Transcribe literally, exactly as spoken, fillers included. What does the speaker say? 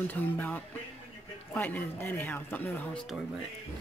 To him about fighting at his daddy house. Don't know the whole story, but.